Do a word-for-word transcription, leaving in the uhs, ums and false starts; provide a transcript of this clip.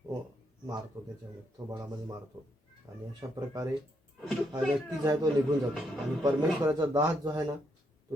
मारतो, त्याच्यामध्ये थोबाडामध्ये मारतो. आणि अशा प्रकारे हा व्यक्ती जो आहे तो निघून जातो आणि परमेश्वराचा दास जो आहे ना तो.